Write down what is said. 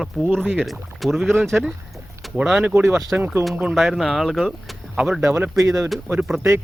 പൂർവികർ എന്ന് വെച്ചാൽ കോടാനുകോടി വർഷങ്ങൾക്ക് മുമ്പ് ഉണ്ടായിരുന്ന ആളുകൾ അവർ ഡെവലപ്പ് ചെയ്ത ഒരു പ്രത്യേക.